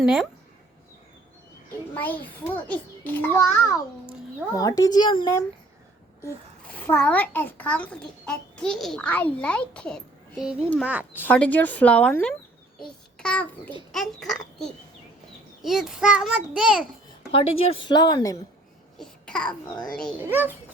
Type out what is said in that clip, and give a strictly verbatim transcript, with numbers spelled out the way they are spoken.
Name? My food is wow. What is your name? It's flower and comfort and tea. I like it very much. What is your flower name? It's comfy and coffee. You some of this. What is your flower name? It's comfy.